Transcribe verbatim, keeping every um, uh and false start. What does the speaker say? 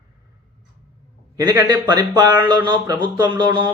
ఎందుకంటే పరిపాలనలోనో ప్రభుత్వంలోనో.